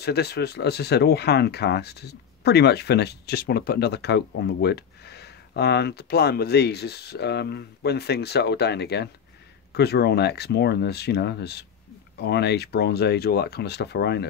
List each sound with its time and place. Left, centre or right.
0.0 s speech: left